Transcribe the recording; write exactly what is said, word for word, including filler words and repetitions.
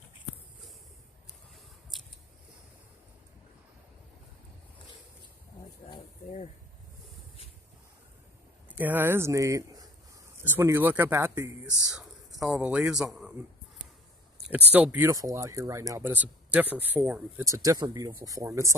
I like that up there. Yeah, it is neat. Just when you look up at these, with all the leaves on them. It's still beautiful out here right now, but it's a different form. It's a different beautiful form. It's